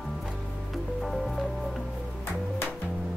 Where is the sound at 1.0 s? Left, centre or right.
Centre.